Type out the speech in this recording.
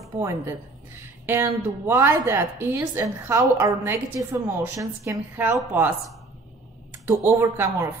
Disappointed. And why that is and how our negative emotions can help us to overcome our